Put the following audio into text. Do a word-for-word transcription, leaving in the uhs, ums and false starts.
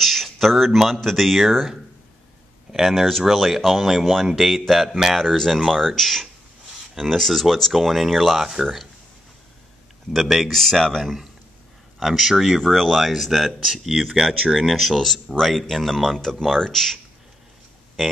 Third month of the year, and there's really only one date that matters in March, and this is what's going in your locker, the big seven. I'm sure you've realized that you've got your initials right in the month of March.